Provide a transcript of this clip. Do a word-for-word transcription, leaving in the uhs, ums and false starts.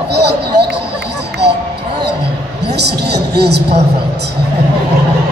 I feel like you're actually using that currently. Your skin is perfect.